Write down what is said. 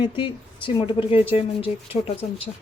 मेथी चिमूटभर घ्यायची आहे, म्हणजे एक छोटा चमचा.